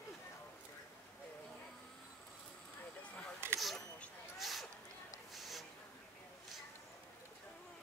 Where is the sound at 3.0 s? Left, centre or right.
Centre.